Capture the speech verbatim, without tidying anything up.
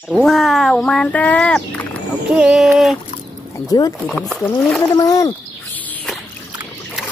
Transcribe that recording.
Wow, mantap. Oke, lanjut kita bersihkan ini teman-teman.